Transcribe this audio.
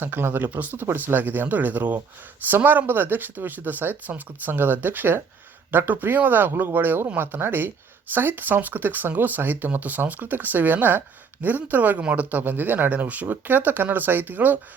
ಸಂಕಲನದಲ್ಲಿ ಪ್ರಸ್ತುತಪಡಿಸಲಾಗಿದೆ ಎಂದು ಹೇಳಿದರು. ಸಮಾರಂಭದ ಅಧ್ಯಕ್ಷತೆ ವಹಿಸಿದ್ದ ಸಾಹಿತ್ಯ ಸಂಸ್ಕೃತಿ ಸಂಘದ ಅಧ್ಯಕ್ಷ ಡಾಕ್ಟರ್ ಪ್ರಿಯಂವದ ಹುಲಗಬಾಳಿ ಅವರು ಮಾತನಾಡಿ, ಸಾಹಿತ್ಯ ಸಾಂಸ್ಕೃತಿಕ ಸಂಘವು ಸಾಹಿತ್ಯ ಮತ್ತು ಸಾಂಸ್ಕೃತಿಕ ಸೇವೆಯನ್ನು ನಿರಂತರವಾಗಿ ಮಾಡುತ್ತಾ ಬಂದಿದೆ. ನಾಡಿನ ವಿಶ್ವವಿಖ್ಯಾತ ಕನ್ನಡ ಸಾಹಿತಿಗಳು.